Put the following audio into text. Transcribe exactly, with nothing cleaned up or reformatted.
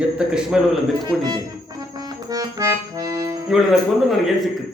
ಎತ್ತ ಕಶ್ಮಲವೆಲ್ಲ ಮೆತ್ಕೊಂಡಿದೆ. ಇವಳನ್ನ ಕೊಂದು ನನಗೇನು ಸಿಕ್ಕುತ್ತೆ?